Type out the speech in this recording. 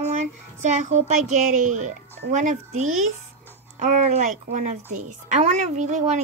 One. So I hope I get a one of these or like one of these. I really want to.